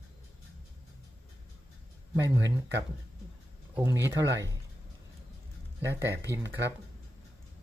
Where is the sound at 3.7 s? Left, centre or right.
Centre.